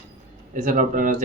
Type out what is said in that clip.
এছাড়া আপনারা।